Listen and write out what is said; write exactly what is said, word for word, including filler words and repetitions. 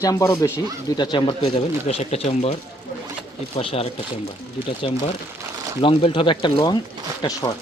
চেম্বারও বেশি, দুইটা চেম্বার পেয়ে যাবেন। এই পাশে একটা চেম্বার, এই পাশে আরেকটা চেম্বার, দুইটা chamber. Long belt হবে, একটা লং একটা শর্ট।